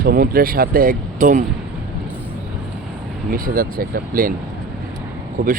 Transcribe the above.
সমুদ্রের সাথে একদম মিশে যাচ্ছে একটা প্লেন, খুবই।